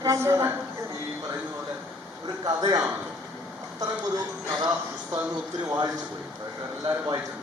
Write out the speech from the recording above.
ഈ പറയുന്ന പോലെ ഒരു കഥയാണല്ലോ, അത്തരം ഒരു കഥ പുസ്തകങ്ങൾ ഒത്തിരി വായിച്ചു പോയി, പ്രേക്ഷകരെല്ലാവരും വായിച്ചിട്ടുണ്ട്.